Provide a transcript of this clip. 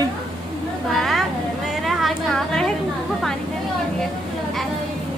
मेरा हाथ यहाँ पर है कुकू को पानी देने के लिए। ऐसे।